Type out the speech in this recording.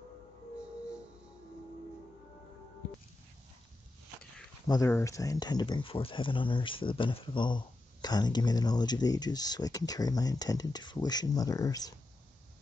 Mother Earth, I intend to bring forth heaven on earth for the benefit of all. Kindly give me the knowledge of the ages so I can carry my intent into fruition, Mother Earth.